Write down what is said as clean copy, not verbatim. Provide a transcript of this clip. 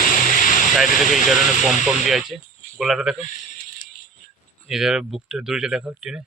সাইডে দেখো এই ধরনের পম পম দিয়ে আছে। গলাটা দেখো, এই ধরনের বুকটা দড়িটা দেখো টেনে।